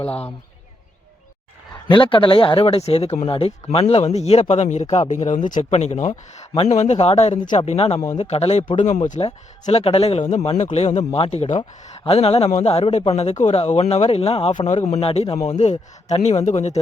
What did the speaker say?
நிலக்கடலையை அறுவடை செய்யறதுக்கு முன்னாடி மண்ணில் வந்து ஈரப்பதம் இருக்கா அப்படிங்கிறத வந்து செக் பண்ணிக்கணும். மண் வந்து ஹார்டாக இருந்துச்சு அப்படின்னா நம்ம வந்து கடலையை பிடுங்கும் போச்சில் சில கடலைகளை வந்து மண்ணுக்குள்ளேயே வந்து மாட்டிக்கிடும். அதனால நம்ம வந்து அறுவடை பண்ணதுக்கு ஒரு 1 ஹவர் இல்லைனா ஹாஃப் அன் ஹவருக்கு முன்னாடி நம்ம வந்து தண்ணி வந்து கொஞ்சம்.